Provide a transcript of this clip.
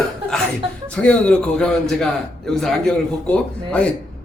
성형은 그렇고 그러면 제가 여기서 안경을 벗고 네. 아니.